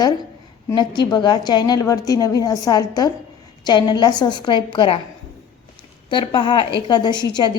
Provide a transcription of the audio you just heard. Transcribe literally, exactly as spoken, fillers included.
तर नक्की बघा. चॅनलवरती नवीन असाल तर चॅनलला सबस्क्राईब करा. तर पहा, एकादशीच्या.